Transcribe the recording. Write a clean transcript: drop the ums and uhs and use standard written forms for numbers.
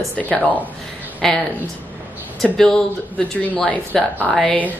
At all. And to build the dream life that I